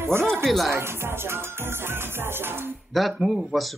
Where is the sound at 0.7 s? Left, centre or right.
Right.